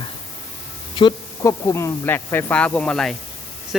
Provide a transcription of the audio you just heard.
ชุดควบคุม rack ไฟฟ้าพวงมาลัย